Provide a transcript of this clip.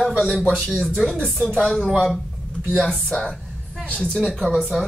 Evelyn, but she is doing the Sinta Luar Biasa. She's doing a cover, so I